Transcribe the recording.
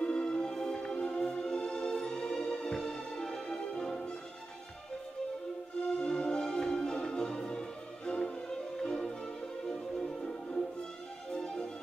(no speech)